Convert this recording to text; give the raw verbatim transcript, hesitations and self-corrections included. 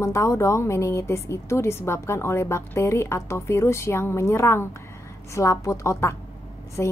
Tahu dong, meningitis itu disebabkan oleh bakteri atau virus yang menyerang selaput otak.